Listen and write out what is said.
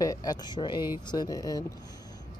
Put extra eggs in it and